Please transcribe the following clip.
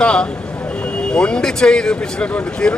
మొండి చేయి చూపించినటువంటి తీరు.